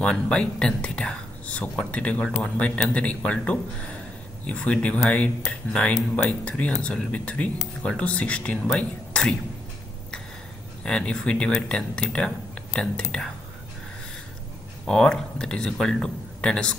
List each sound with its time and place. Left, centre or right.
0.0 s speech: centre
10.8 s speech: centre
14.9 s speech: centre